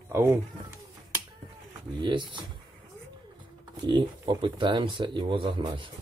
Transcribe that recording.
Ау. Есть. И попытаемся его загнать.